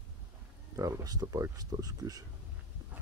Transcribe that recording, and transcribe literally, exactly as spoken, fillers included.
Tällaista paikasta olisi kyse.